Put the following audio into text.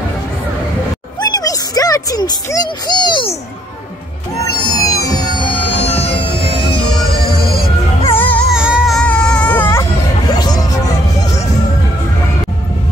When are we starting, Slinky?